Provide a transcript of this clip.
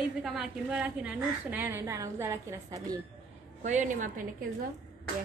Hivi kama akinunua 150,000 na yeye anaenda anauza 170,000. Kwa hiyo ni mapendekezo ya.